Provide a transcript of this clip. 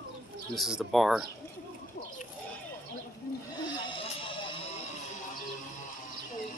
This is the bar.